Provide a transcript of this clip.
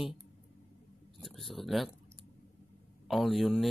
Kita bisa lihat all you need.